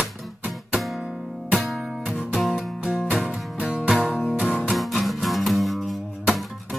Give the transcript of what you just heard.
(no speech)